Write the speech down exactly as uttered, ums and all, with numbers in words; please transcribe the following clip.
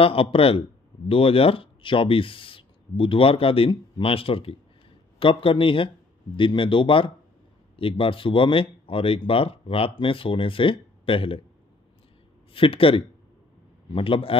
अप्रैल दो हज़ार चौबीस बुधवार का दिन मास्टर की। कब करनी है? दिन में दो बार, एक बार सुबह में और एक बार रात में सोने से पहले। फिटकरी मतलब।